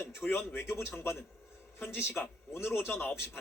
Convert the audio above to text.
조현 외교부 장관은 현지 시각 오늘 오전 9시 반.